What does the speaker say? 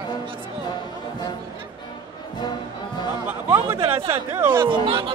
Bokota na sa te.